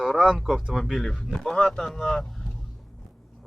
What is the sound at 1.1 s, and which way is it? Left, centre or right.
Speech, centre.